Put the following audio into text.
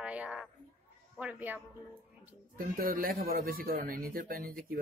পরে বিয়া করবো। তুমি তো লেখাপড়া বেশি করো নাই, নিজের পায়ে নিজে কিভাবে?